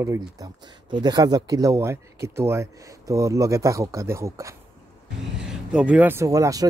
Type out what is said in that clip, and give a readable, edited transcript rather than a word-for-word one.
রইলিতাম। তো দেখা যাক কিলা অয়, কিতা অয়। তো লগে থাকউক্কা, দেখউক্কা। তো ভিউয়ার্স সকল, আসলে।